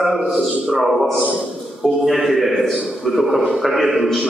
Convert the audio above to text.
С утра у вас полдня теряется. Вы только к обеду начинаете.